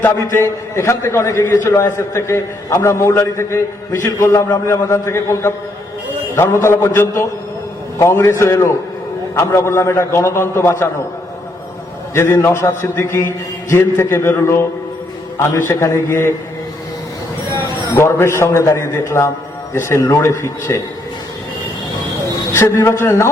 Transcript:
দাবিতে এখান থেকে অনেকে গিয়েছিল, আইএসএফ থেকে, আমরা মৌলালি থেকে মিছিল করলাম, রামলীলা ময়দান থেকে কলকাতা ধর্মতলা পর্যন্ত। কংগ্রেসও এলো, আমরা বললাম এটা গণতন্ত্র বাঁচানো। যেদিন নওশাদ সিদ্দিকী জেল থেকে বেরোলো, আমি সেখানে গিয়ে গর্বের সঙ্গে দাঁড়িয়ে দেখলাম যে সে লড়ে ফিরছে। সে নির্বাচনে নাও।